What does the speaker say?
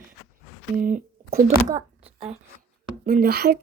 구독과 먼저 할.